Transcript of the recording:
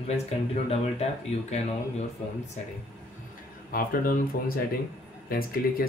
Friends, continue double tap, you can on your phone setting. After done phone setting, friends, click here.